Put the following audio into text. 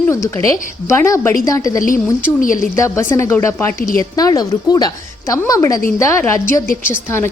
ಇನ್ನೊಂದು ಕಡೆ ಬಣ ಬಡಿದಾಟದಲ್ಲಿ ಮುಂಚೂಣಿಯಲ್ಲಿದ್ದ ಬಸನಗೌಡ ಪಾಟೀಲ್ ಯತ್ನಾಳ್ ಅವರು ಕೂಡ ತಮ್ಮ ಬಣದಿಂದ ರಾಜ್ಯಾಧ್ಯಕ್ಷ ಸ್ಥಾನಕ್ಕೆ.